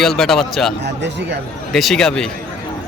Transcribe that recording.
বেটা বাচ্চা? হ্যাঁ, দেশি গাভি। দেশি গাভি।